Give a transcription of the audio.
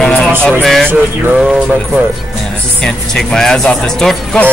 Up air. No, not quite. Man, I just can't take my eyes off this door. Go.